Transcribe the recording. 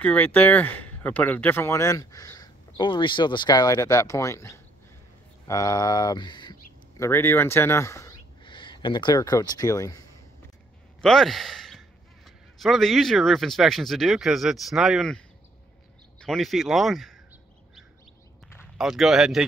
Screw right there. We'll put a different one in. We'll reseal the skylight at that point. The radio antenna and the clear coat's peeling. But it's one of the easier roof inspections to do because it's not even 20 feet long. I'll go ahead and take